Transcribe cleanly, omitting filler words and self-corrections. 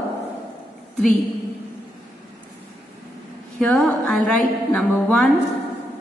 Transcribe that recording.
3. Here I'll write number 1.